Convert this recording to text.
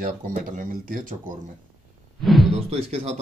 ये आपको मेटल में मिलती है, चौकोर में। तो दोस्तों इसके साथ।